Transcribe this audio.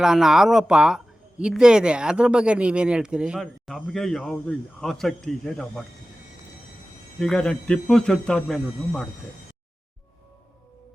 ಅನ್ನೋ ಆರೋಪ ಇದ್ದೇ ಇದೆ. ಅದ್ರ ಬಗ್ಗೆ ನೀವೇನು ಹೇಳ್ತೀರಿ? ಸರ್, ನಮಗೆ ಯಾವುದು ಆಸಕ್ತಿ ಇದೆ ನಾವು ಮಾಡ್ತೀವಿ. ಈಗ ನಾನು ಟಿಪ್ಪು ಸುಲ್ತಾನ್ ಮೇಲೂ ಮಾಡಿದೆ.